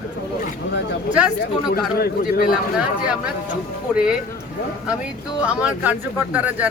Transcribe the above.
Just কোনো কারণ খুঁজে পেলাম না যে আমরা চুপ করে, আমি তো আমার কার্যকর্তারা যারা।